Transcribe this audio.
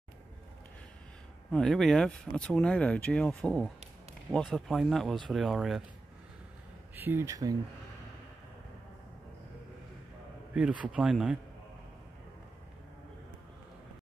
Right, here we have a Tornado GR4. What a plane that was for the RAF. Huge thing. Beautiful plane though.